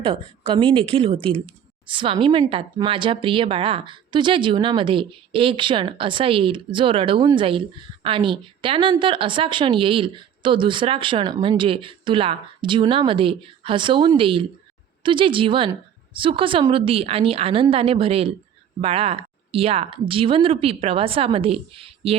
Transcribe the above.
कमी देखील होतील. स्वामी म्हणतात, माझ्या प्रिय बाळा, तुझ्या जीवनामध्ये एक क्षण असा येईल जो रडवून जाईल आणि त्यानंतर असा क्षण येईल, तो दुसरा क्षण म्हणजे तुला जीवनामध्ये हसवून देईल. तुझे जीवन सुखसमृद्धी आणि आनंदाने भरेल. बाळा, या जीवनरूपी प्रवासामध्ये.